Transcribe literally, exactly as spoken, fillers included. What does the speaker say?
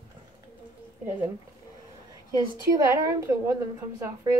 He doesn't. He has two bad arms, but one of them comes off really.